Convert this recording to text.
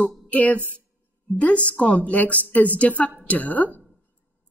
If this complex is defective,